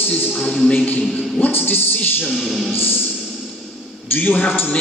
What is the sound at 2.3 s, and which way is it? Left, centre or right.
Music, centre.